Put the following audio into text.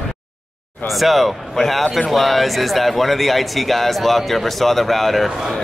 So what happened was is that one of the IT guys walked over, saw the router.